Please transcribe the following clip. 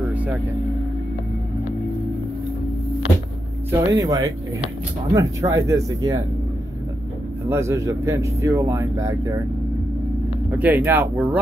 For a second. So anyway, I'm going to try this again, unless there's a pinched fuel line back there. Okay, now we're